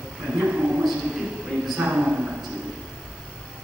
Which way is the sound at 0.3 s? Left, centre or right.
Right.